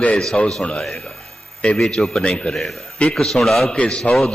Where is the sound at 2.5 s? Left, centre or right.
Centre.